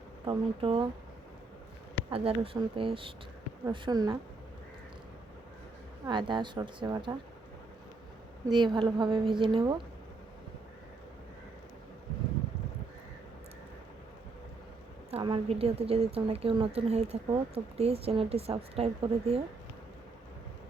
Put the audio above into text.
Tomato, আদা রসুন paste, রসুন না, আদা সরষে বাটা দিয়ে ভালোভাবে ভেজে নেব। তো আমার ভিডিওতে যদি তোমরা কেউ নতুন হয়ে থাকো তো প্লিজ চ্যানেলটি সাবস্ক্রাইব করে দিও।